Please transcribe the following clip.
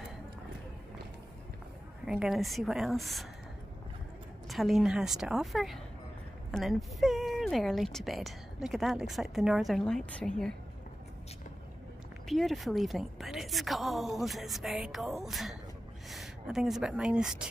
We're going to see what else Tallinn has to offer, and then fairly early to bed. Look at that, looks like the Northern Lights are here. Beautiful evening, but it's cold, it's very cold. I think it's about -2.